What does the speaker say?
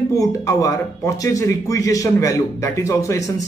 Put our purchase requisition value, that is also essential.